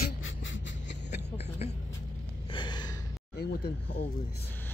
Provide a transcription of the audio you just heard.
Engwood and always.